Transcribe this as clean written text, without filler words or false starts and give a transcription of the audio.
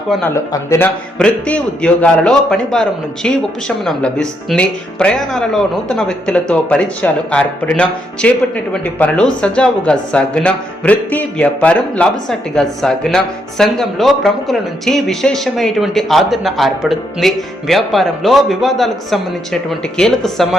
ఆహ్వానాలు అందిన వృత్తి ఉద్యోగాలలో పనిభారం నుంచి ఉపశమనం లభిస్తుంది. ప్రయాణాలలో నూతన వ్యక్తులతో పరిచయాలు ఏర్పడిన చేపట్టినటువంటి పనులు సజావుగా సాగున వృత్తి వ్యాపారం లాభసాటిగా సాగున సంఘంలో ప్రముఖుల నుంచి విశేషమైనటువంటి ఆదరణ ఏర్పడుతుంది. వ్యాపారంలో వివాదాలకు సంబంధించినటువంటి కీలక